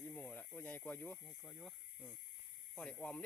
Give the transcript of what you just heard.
อีโมละโอ้ใหญ่กว่าอยู่ ใหญ่กว่าอยู่ พอได้ออม